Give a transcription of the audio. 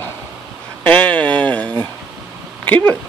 And keep it.